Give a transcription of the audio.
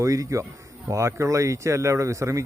പോയിരിക്കുക. ബാക്കിയുള്ള ഈച്ചയെല്ലാം ഇവിടെ വിശ്രമിക്കുക.